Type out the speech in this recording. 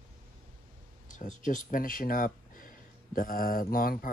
So it's just finishing up the long part.